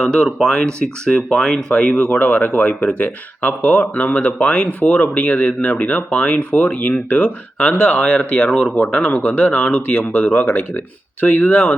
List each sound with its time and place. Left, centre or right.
0.0 s speech: centre
1.9 s speech: left; by 8.7 s centre
8.7 s speech: left
10.3 s speech: left